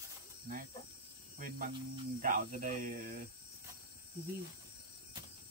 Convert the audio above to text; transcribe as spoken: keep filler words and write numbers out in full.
Này, quên mang gạo ra đây. Review.